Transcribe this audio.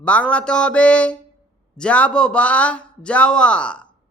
বাংলাতে হবে যাব বা যাওয়া।